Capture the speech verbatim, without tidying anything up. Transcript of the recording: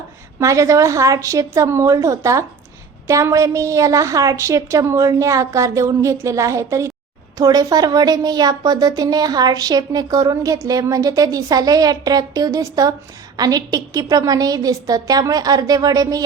माझ्याजवळ heart शेपचा mould होता, त्यामुळे मी याला हार्ट शेपच्या मोल्डने आकार देऊन घेतलेला आहे. तरी थोडेफार वडे मी या पद्धतीने हार्ट शेपने करून घेतले, म्हणजे ते दिसायलाही अट्रॅक्टिव्ह दिसतं आणि टिक्कीप्रमाणेही दिसतं. त्यामुळे अर्धे वडे मी.